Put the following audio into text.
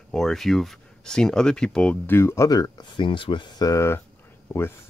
Or if you've seen other people do other things with